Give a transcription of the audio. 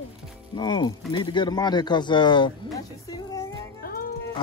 No, you need to get them out here because